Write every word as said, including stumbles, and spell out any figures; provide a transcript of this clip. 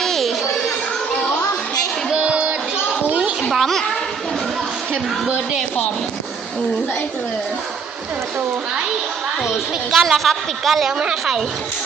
Happy birthday อุ้ยบัม Happy birthday from อืม เปิดประตู ปิดกั้นแล้วครับ ปิดกั้นแล้วไม่ให้ใคร